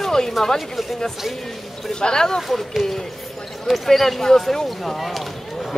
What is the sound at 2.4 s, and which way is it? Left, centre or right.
Speech, centre.